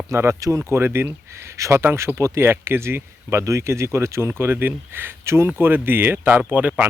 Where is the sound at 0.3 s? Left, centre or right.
Right.